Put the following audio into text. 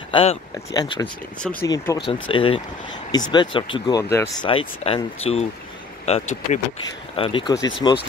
At the entrance, it's something important. It's better to go on their site and to pre-book because it's mostly.